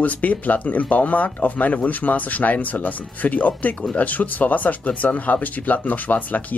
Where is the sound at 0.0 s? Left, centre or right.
Left.